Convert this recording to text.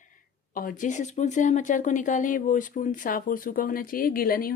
और जिस स्पून से हम अचार को निकालें वो स्पून साफ और सूखा होना चाहिए, गीला नहीं।